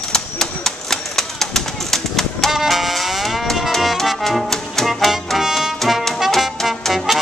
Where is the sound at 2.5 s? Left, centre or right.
Centre.